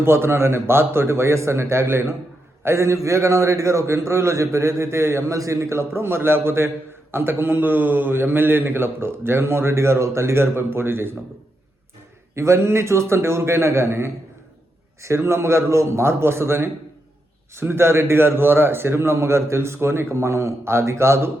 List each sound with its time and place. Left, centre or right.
0.0 s a man's voice: right
5.3 s a man's voice: right
12.3 s a man's voice: right